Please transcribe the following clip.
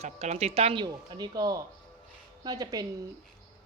ครับกำลังติดตั้งอยู่ อันนี้ก็ น่าจะเป็น